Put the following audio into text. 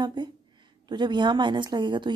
यहाँ पे, तो जब यहाँ माइनस लगेगा तो।